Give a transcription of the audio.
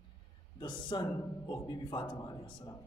The son of Bibi Fatima alayhi salam.